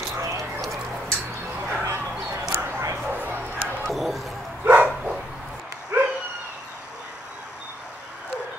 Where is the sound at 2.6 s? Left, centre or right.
Right.